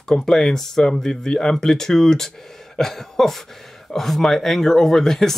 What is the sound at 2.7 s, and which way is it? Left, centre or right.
Cough, centre.